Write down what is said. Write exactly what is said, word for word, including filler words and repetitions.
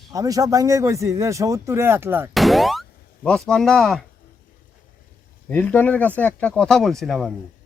আমি সব ভাঙ্গেই কইছি যে সত্তরে এক লাখ। বস পান্ডা, হিলটনের কাছে একটা কথা বলছিলাম আমি।